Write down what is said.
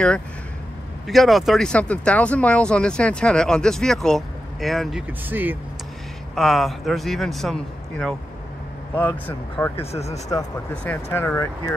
Here, you got about 30 something thousand miles on this antenna on this vehicle, and you can see there's even some, you know, bugs and carcasses and stuff, but this antenna right here.